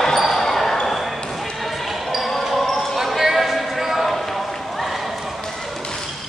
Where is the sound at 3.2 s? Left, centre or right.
Centre.